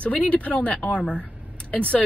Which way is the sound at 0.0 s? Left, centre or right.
Left.